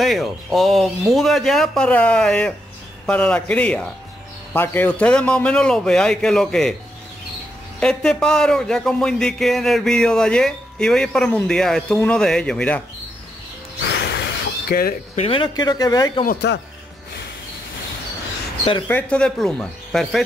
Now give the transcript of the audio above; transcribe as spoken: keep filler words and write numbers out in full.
O muda ya para, eh, para la cría, para que ustedes más o menos lo veáis qué es lo que es. Este pájaro, ya como indiqué en el vídeo de ayer, iba a ir para el mundial. Esto es uno de ellos, mirad. Que primero quiero que veáis cómo está. Perfecto de pluma, perfecto.